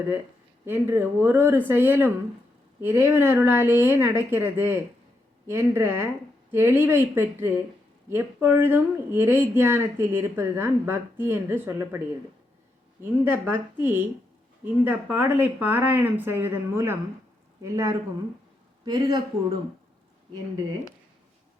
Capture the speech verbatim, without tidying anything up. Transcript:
என்று ஒரு ஒரு செயலும் இறைவன் அருளாலேயே நடக்கிறது என்ற தெளிவை பெற்று எப்பொழுதும் இறை தியானத்தில் இருப்பதுதான் பக்தி என்று சொல்லப்படுகிறது. இந்த பக்தி இந்த பாடலை பாராயணம் செய்வதன் மூலம் எல்லாருக்கும் பெருகக்கூடும் என்று.